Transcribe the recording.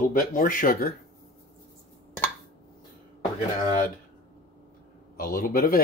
Little bit more sugar. We're going to add a little bit of